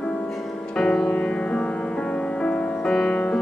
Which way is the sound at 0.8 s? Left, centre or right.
Centre.